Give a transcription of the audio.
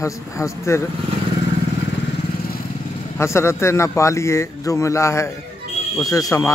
हंसते हसरतें न पालिए, जो मिला है उसे संभाल।